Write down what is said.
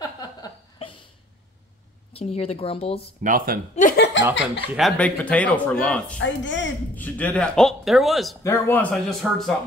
Can you hear the grumbles? Nothing. Nothing. She had baked potato for lunch. I did. She did have. Oh, there it was. There it was. I just heard something.